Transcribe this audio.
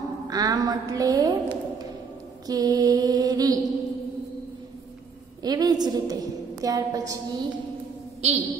આમ એટલે કેરી. એવી જ રીતે ત્યાર પછી ઈ.